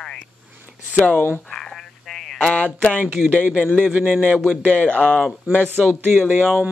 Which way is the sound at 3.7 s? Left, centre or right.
Right.